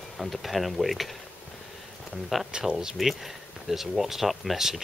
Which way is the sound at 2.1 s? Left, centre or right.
Centre.